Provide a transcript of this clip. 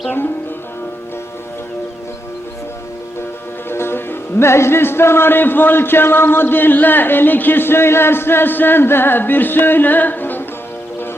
Meclisten arif ol, kelamı dinle, el iki söylerse sen de bir söyle.